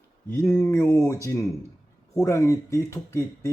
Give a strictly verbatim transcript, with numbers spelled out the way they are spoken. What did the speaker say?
인묘진, 호랑이띠, 토끼띠.